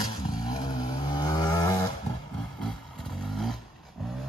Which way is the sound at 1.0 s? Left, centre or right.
Centre.